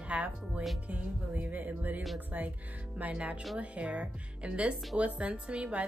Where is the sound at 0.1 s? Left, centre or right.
Right.